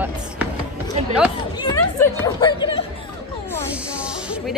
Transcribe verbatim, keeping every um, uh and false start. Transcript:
Nope. You just said you were gonna. Oh my god. We